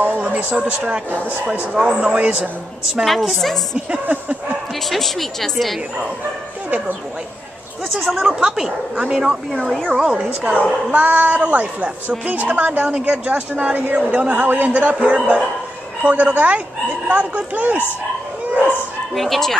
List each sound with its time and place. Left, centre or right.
0.0 s speech: right
1.1 s speech: right
1.7 s speech: centre
2.0 s speech: right
3.1 s speech: centre
4.8 s speech: centre
7.9 s speech: centre
8.4 s speech: centre
10.9 s speech: right
19.1 s speech: centre